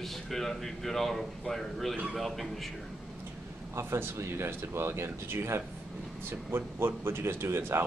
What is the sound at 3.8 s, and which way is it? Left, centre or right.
Speech, right.